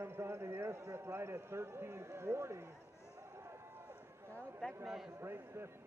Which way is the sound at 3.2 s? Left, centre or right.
Right.